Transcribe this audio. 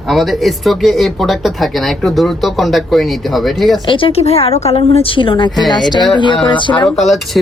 আমাদের স্টকে এই প্রোডাক্টটা থাকে না, একটু দ্রুত কন্টাক্ট করে নিতে হবে, ঠিক আছে? এটার কি ভাই আরো কালার মনে ছিল নাকি? Last time video করেছিলাম। আরো কালার।